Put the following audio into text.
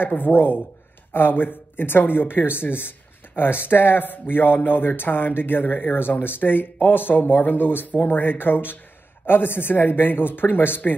Type of role with Antonio Pierce's staff. We all know their time together at Arizona State. Also, Marvin Lewis, former head coach of the Cincinnati Bengals, pretty much spent